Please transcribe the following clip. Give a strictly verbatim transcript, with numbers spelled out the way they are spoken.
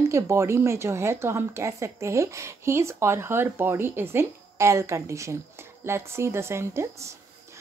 के बॉडी में जो है, तो हम कह सकते हैं his or her body is in ill condition. Let's see the sentence.